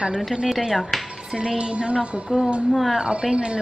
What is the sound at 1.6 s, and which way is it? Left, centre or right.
Music, right.